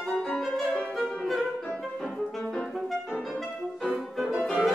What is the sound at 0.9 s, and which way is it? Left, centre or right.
Music, centre.